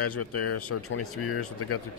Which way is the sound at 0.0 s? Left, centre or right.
Left.